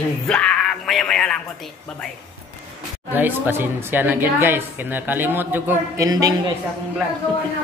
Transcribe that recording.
Vlog. Maya-maya lang ko ti. Bye-bye. Guys, pasensya na gyud guys. Kinakalimot jud ko ending guys akong vlog.